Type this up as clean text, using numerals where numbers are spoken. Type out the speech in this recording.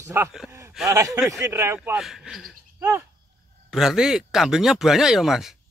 Susah, malah bikin repot. Berarti kambingnya banyak ya, Mas?